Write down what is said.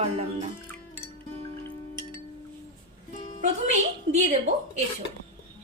পারলাম না। প্রথমেই দিয়ে দেব এঁচোড়।